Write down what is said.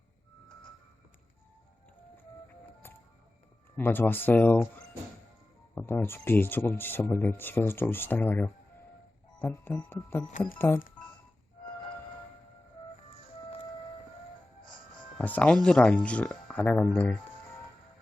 엄마 저 왔어요. 나 준비 조금 지쳐버려. 집에서 좀 쉬다 가려. 딴딴딴딴딴딴. 아, 사운드를 안 해놨네.